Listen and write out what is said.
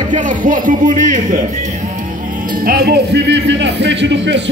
Aquela foto bonita. Alô, Felipe, na frente do pessoal.